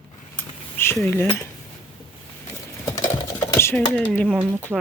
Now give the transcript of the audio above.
Şöyle. Şöyle limonluklar.